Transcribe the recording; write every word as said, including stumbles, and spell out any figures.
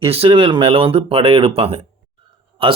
இஸ்ரவேல் மேலே வந்து படையெடுப்பாங்க.